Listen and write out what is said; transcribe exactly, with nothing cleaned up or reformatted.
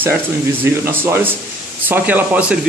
Certo? Invisível aos nossos olhos, só que ela pode ser